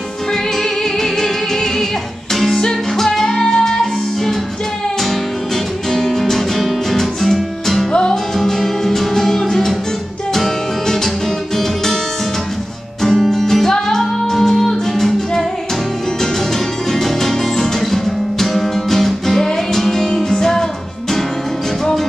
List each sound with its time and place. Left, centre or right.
2.3 s music: centre
5.9 s music: centre
7.9 s music: centre
13.0 s music: centre
17.0 s music: centre